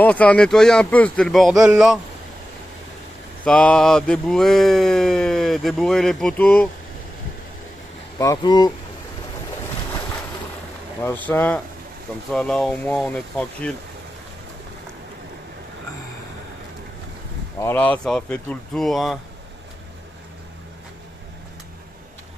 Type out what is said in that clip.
Bon, ça a nettoyé un peu, c'était le bordel là. Ça a débourré les poteaux. Partout. Machin. Comme ça, là, au moins, on est tranquille. Voilà, ça a fait tout le tour, hein.